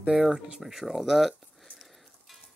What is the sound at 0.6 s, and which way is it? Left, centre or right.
Speech, centre.